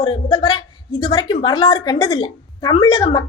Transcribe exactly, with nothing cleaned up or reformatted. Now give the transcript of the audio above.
ஒரு முதல்வரை இதுவரைக்கும் வரலாறு கண்டதில்லை. தமிழக மக்கள்.